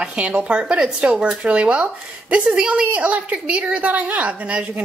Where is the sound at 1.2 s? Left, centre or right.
Right.